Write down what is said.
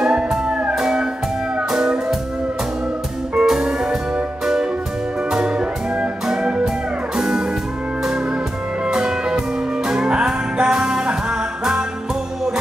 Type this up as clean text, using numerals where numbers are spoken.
I got a hot rod Ford.